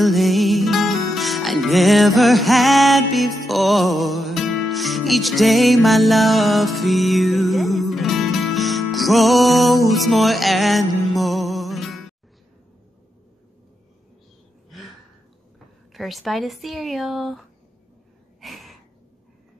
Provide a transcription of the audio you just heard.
I never had before. Each day my love for you grows more and more. First bite of cereal.